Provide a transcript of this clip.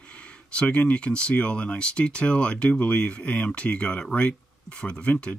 So again, you can see all the nice detail. I do believe AMT got it right for the vintage.